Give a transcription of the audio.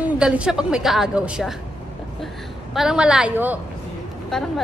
Galit siya pag may kaagaw siya. Parang malayo. Parang